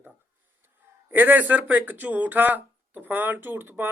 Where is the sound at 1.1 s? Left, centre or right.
Right.